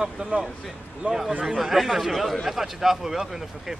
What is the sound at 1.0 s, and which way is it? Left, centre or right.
Speech, right.